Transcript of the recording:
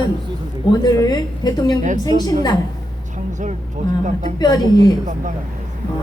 오늘 대통령님 생신날 특별히.